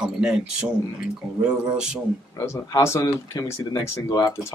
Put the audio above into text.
Coming in soon, man. Going real, real soon. How soon can we see the next single after?